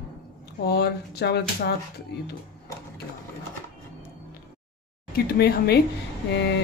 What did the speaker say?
और चावल के साथ ये तो क्या किट में हमें।